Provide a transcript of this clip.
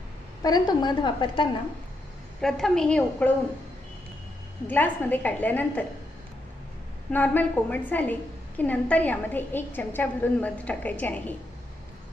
परंतु मध वापरताना प्रथम हे उकळवून ग्लासमध्ये काढल्यानंतर नॉर्मल कोमट झाले की नंतर यामध्ये 1 चमचा भरून मध टाकायचे आहे.